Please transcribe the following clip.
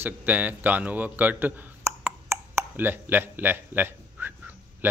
सकते हैं कानों का कट। ले ले ले ले।